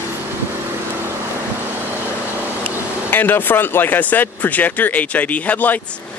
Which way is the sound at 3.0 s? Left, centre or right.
Left.